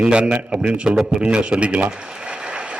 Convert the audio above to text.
எங்கள் அண்ணன் அப்படின்னு சொல்ல பெருமையாக சொல்லிக்கலாம்.